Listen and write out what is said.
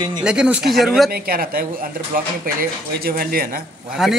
लेकिन उसकी ज़रूरत में क्या रहता है, वो अंदर ब्लॉक में पहले वही जो वैल्यू है ना।